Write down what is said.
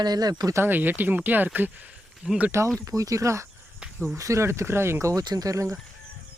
வேலையெல்லாம் இப்படி தாங்க ஏட்டிக்கு முட்டியாக இருக்குது. எங்கிட்டாவது போய்க்கிறா, உசுறு எடுத்துக்கிறா, எங்கே போச்சுன்னு தெரிலங்க.